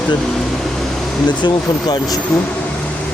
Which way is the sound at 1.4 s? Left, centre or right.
Left.